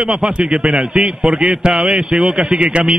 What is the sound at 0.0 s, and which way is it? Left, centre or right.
A man's voice, right.